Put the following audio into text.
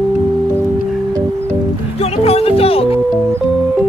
Do you want to play with the dog?